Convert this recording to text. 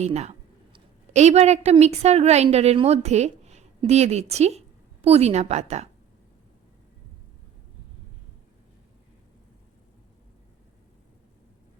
না। এইবার একটা মিক্সার গ্রাইন্ডারের মধ্যে দিয়ে দিচ্ছি পুদিনা পাতা।